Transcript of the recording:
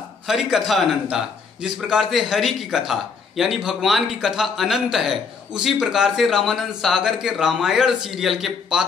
हरि कथा अनंता। जिस प्रकार से हरि की कथा यानी भगवान की कथा अनंत है, उसी प्रकार से रामानंद सागर के रामायण सीरियल के।